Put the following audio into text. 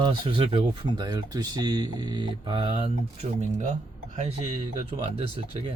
슬슬 배고픕니다. 12시 반쯤인가? 1시가 좀 안 됐을 적에.